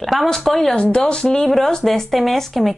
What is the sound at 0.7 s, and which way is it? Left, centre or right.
A woman's voice, left.